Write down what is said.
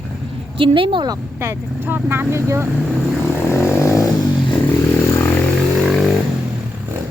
กินไม่หมดหรอก แต่ชอบน้ำเยอะๆ